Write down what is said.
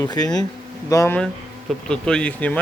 Дами, тобто то їхні.